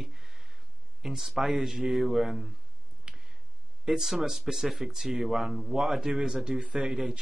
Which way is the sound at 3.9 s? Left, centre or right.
Centre.